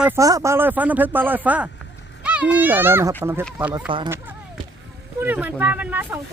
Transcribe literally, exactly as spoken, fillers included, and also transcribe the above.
ลอยฟ้าปลาลอยฟ้าน้ำเพชรปลาลอยฟ้า นี่ได้แล้วนะครับปลาน้ำเพชรปลาลอยฟ้านะครับ พูดเหมือนปลามันมาสอง